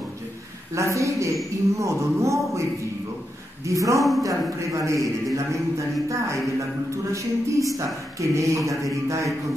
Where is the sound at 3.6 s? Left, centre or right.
Right.